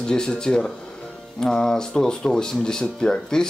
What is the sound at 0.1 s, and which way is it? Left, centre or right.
Speech, centre.